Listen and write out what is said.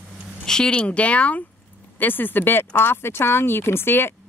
Shooting down, this is the bit off the tongue, you can see it.